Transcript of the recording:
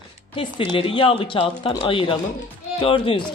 Pestilleri yağlı kağıttan ayıralım. Gördüğünüz